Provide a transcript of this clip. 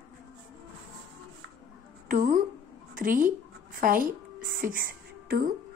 2 3 5 6 2.